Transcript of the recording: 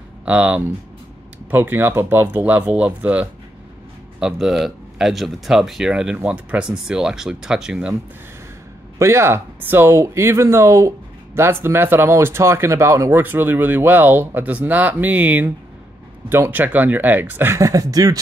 poking up above the level of the edge of the tub here, and I didn't want the press and seal actually touching them. But yeah, so even though that's the method I'm always talking about and it works really, really well, that does not mean don't check on your eggs. Do